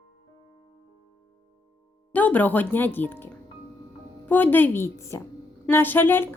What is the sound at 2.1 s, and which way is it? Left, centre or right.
Speech, centre.